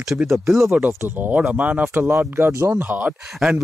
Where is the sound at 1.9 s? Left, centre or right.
Right.